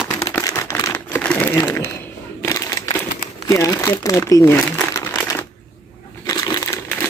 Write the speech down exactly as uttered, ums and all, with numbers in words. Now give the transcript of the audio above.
Ayan. Iakyat natin yan.